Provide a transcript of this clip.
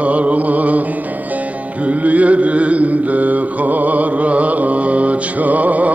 Mı? Gül yerinde kara çam.